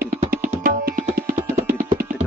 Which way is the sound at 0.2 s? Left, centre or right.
Right.